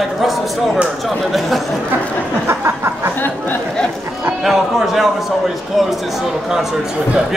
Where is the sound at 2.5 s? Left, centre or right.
Right.